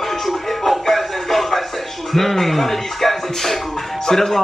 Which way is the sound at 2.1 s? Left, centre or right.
Centre.